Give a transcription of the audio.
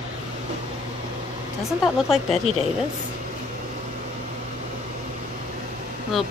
Doesn't that look like Bette Davis? Little